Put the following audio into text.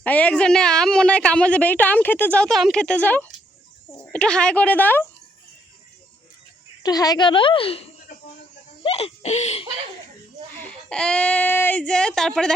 আর একজনে আম মনে হয় কামড় দেবে। একটু আম খেতে যাও তো, আম খেতে যাও, একটু হাই করে দাও, একটু হাই করো। এই যে তারপরে।